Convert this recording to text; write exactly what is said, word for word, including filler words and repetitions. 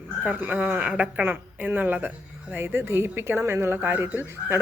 അടക്കണം എന്നുള്ളത്, അതായത് ദഹിപ്പിക്കണം എന്നുള്ള കാര്യത്തിൽ.